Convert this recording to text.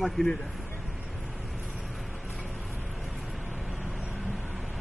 Makinede.